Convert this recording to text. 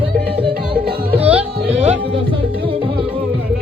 तुझा संतू भाऊ.